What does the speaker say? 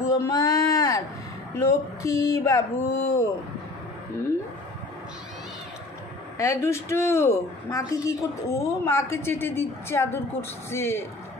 আমার লক্ষ্মী বাবু। হ্যাঁ দুষ্টু, মাকে কি করতে, ও মাকে চেটে দিচ্ছে, আদর করছে।